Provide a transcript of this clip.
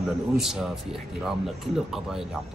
للأنثى، في احترام لكل القضايا اللي عم.